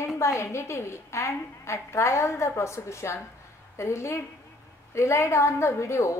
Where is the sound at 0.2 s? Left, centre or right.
Left.